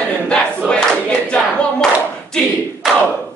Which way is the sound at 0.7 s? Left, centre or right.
Centre.